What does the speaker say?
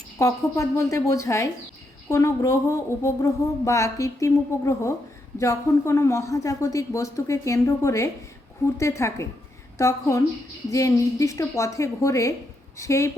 কক্ষপথ বলতে বোঝায় কোনো গ্রহ, উপগ্রহ বা কৃত্রিম উপগ্রহ যখন কোনো মহাজাগতিক বস্তুকে কেন্দ্র করে ঘুরতে থাকে, তখন যে নির্দিষ্ট পথে ঘোরে সেই।